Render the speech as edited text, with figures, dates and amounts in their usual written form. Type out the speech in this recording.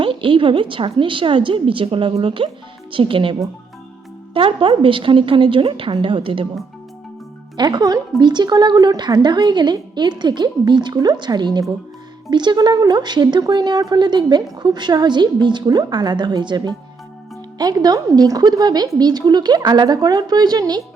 এইভাবে ছাঁকনির সাহায্যে বিচে কলাগুলোকে ছেঁকে নেব। তারপর বেশ খানিকক্ষণের জন্য ঠান্ডা হতে দেব। এখন বিচে কলাগুলো ঠান্ডা হয়ে গেলে এর থেকে বীজগুলো ছাড়িয়ে নেব। বিচে কলাগুলো সেদ্ধ করে নেওয়ার ফলে দেখবেন খুব সহজেই বীজগুলো আলাদা হয়ে যাবে। একদম নিখুঁতভাবে বীজগুলোকে আলাদা করার প্রয়োজন নেই।